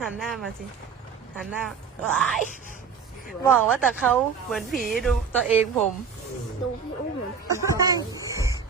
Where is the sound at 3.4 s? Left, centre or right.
Centre.